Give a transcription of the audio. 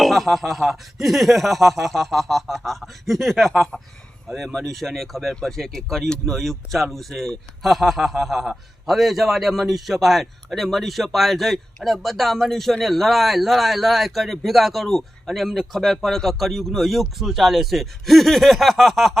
હવે મનુષ્યને ખબર પડશે કે કળિયુગનો યુગ ચાલુ છે. હવે જવા દે મનુષ્ય પાસે અને મનુષ્ય પાસે જઈ અને બધા મનુષ્યોને લડાઈ લડાઈ લડાઈ કરીને ભેગા કરું અને એમને ખબર પડે કે કળિયુગનો યુગ શું ચાલે છે.